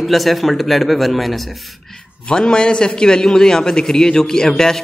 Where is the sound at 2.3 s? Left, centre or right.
Centre.